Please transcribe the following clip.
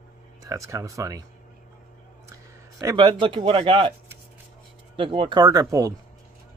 That's kind of funny. Hey, bud, look at what I got. Look at what card I pulled.